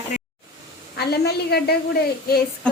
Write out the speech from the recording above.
అల్లం ఎల్లిగడ్డ కూడా వేసుకో.